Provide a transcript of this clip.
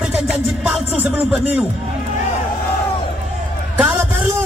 Berikan janji palsu sebelum pemilu. Kalau perlu.